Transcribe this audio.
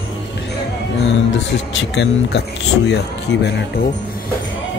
And this is chicken katsuyaki bento.